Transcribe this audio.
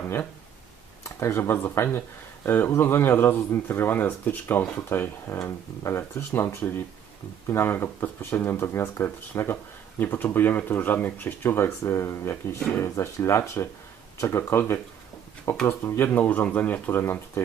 Także bardzo fajnie. Urządzenie od razu zintegrowane z wtyczką tutaj elektryczną, czyli wpinamy go bezpośrednio do gniazdka elektrycznego. Nie potrzebujemy tu żadnych przejściówek, jakichś zasilaczy, czegokolwiek. Po prostu jedno urządzenie, które nam tutaj